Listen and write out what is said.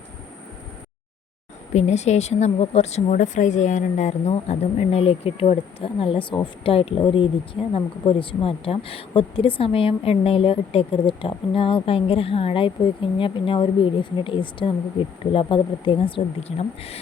പിന്നെ ശേഷം നമുക്ക് കുറച്ചും കൂടെ ഫ്രൈ ചെയ്യാനുണ്ടായിരുന്നു. അതും എണ്ണയിലേക്ക് ഇട്ട് കൊടുത്ത് നല്ല സോഫ്റ്റായിട്ടുള്ള ഒരു രീതിക്ക് നമുക്ക് പൊരിച്ച് മാറ്റാം. ഒത്തിരി സമയം എണ്ണയിൽ ഇട്ടേക്കരുത് കേട്ടോ. പിന്നെ ഭയങ്കര ഹാർഡായി പോയി കഴിഞ്ഞാൽ പിന്നെ ആ ഒരു BDFന്റെ ടേസ്റ്റ് നമുക്ക് കിട്ടില്ല. അപ്പോൾ അത് പ്രത്യേകം ശ്രദ്ധിക്കണം.